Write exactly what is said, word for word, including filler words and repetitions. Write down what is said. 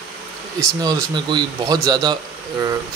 इसमें और उसमें कोई बहुत ज़्यादा।